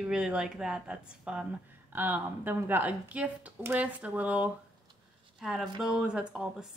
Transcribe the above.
Really like that. That's fun. Then we've got a gift list, a little pad of those. That's all the